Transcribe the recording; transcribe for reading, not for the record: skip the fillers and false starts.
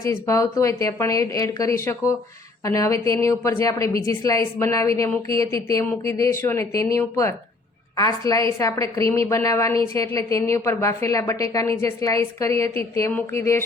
Cheese ભાવતું હોય તે પણ એડ કરી શકો. અને હવે તેની ઉપર જે આપણે બીજી સ્લાઇસ બનાવીને મૂકી હતી તે મૂકી દઈશું અને તેની ઉપર આ સ્લાઇસ આપણે ક્રીમી બનાવવાની છે, એટલે તેની ઉપર બાફેલા બટેકાની જે સ્લાઇસ કરી હતી તે મૂકી દઈશું.